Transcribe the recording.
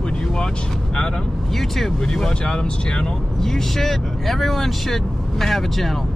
Would you watch Adam? YouTube. Would you watch Adam's channel? You should. Everyone should have a channel.